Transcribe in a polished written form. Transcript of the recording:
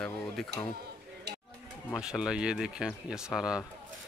वो दिखाऊं। माशाल्लाह ये देखें, ये सारा।